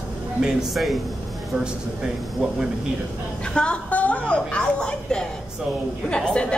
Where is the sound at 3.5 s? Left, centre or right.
Centre.